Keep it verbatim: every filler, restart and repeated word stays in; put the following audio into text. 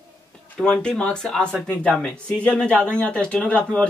Twenty marks आ सकते हैं exam में। सीजीएल में ज्यादा ही आता है, स्टेनोग्राफी में और।